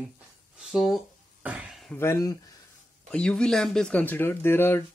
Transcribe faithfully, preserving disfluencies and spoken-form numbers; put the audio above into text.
So when a U V lamp is considered, there are